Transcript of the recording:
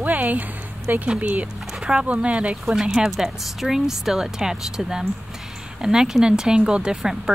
Way, they can be problematic when they have that string still attached to them, and that can entangle different